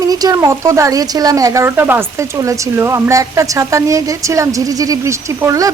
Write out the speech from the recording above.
মিনিটের মতো দাঁড়িয়েছিলাম, 11টা বাজতে চলেছিল। আমরা একটা ছাতা নিয়ে গেছিলাম, ঝিরিঝিরি বৃষ্টি পড়লে।